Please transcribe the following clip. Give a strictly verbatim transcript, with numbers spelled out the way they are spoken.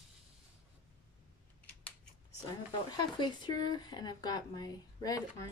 So I'm about halfway through and I've got my red, orange,